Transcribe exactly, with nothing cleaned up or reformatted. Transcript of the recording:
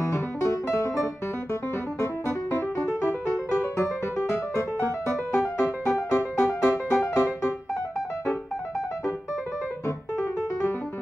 (no speech)